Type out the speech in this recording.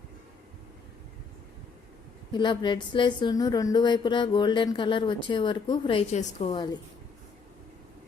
ఇలా బ్రెడ్ స్లైస్లను రెండు వైపులా గోల్డెన్ కలర్ వచ్చే వరకు ఫ్రై చేసుకోవాలి.